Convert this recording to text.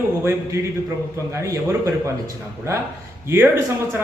ఒకవైపు టీడీపీ ప్రభుత్వం కానీ ఎవరు పరిపాలించినా కూడా 7 సంవత్సరాలు.